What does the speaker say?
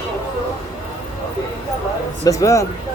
বেচবেন?